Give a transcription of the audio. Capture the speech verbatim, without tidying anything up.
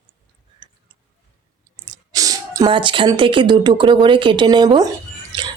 মাঝখান থেকে দু টুকরো করে কেটে নেব।